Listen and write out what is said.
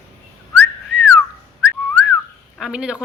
আমি না যখন।